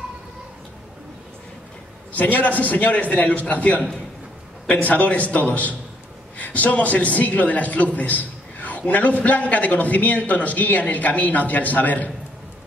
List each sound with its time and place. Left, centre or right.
2.1 s a man's voice: left